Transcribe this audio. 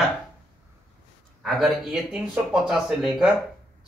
अगर ये 350 से लेकर।